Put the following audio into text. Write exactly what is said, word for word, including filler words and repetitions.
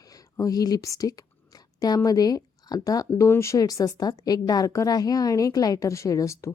ही lipstick. त्यामध्ये आता दोन शेड्स असतात, एक डार्कर आहे आणि एक लायटर शेड असतो.